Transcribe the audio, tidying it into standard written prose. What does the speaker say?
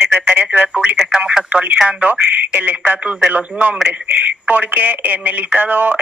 Secretaría de Seguridad Pública estamos actualizando el estatus de los nombres, porque en el listado